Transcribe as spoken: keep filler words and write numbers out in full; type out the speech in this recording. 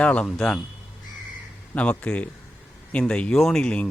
அடையாளம்தான் நமக்கு இந்த யோனிலிங்கம்.